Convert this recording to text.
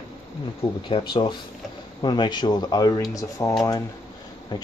I'm going to pull the caps off. I want to make sure the O-rings are fine. Make